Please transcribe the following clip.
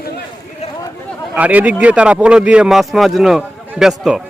আর এদিক দিয়ে তারা পলো দিয়ে মাছ মারার জন্য ব্যস্ত।